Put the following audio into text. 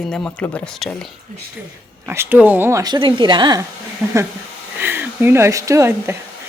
ಮಕ್ಕಳು ಬರೋಷ್ಟರಲ್ಲಿ ಅಷ್ಟು ಅಷ್ಟು ತಿಂತೀರಾ ನೀನು? ಅಷ್ಟು ಅಂತ.